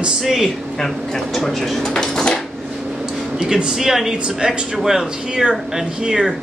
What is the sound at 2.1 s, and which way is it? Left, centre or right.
Dishes, centre.